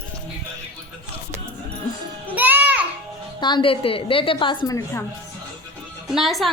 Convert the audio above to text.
थांब, देते देते, 5 मिनिट थांब. नाही सांग.